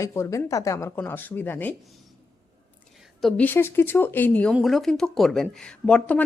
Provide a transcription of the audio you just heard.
করবেন, তাতে আমার কোনো অসুবিধা নেই। তো বিশেষ কিছু এই নিয়মগুলো কিন্তু করবেন। বর্তমানে।